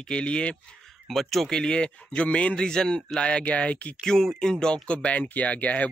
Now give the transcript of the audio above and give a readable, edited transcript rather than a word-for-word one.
के लिए, बच्चों के लिए जो मेन रीज़न लाया गया है कि क्यों इन डॉग को बैन किया गया है।